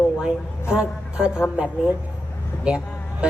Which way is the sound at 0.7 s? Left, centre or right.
Centre.